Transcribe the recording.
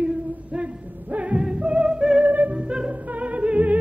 Il segreto per esser felice.